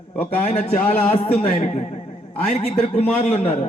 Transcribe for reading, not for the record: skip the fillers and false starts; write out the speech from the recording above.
ఒక ఆయన చాలా ఆస్తి ఉంది ఆయనకి ఇద్దరు కుమారులు ఉన్నారు.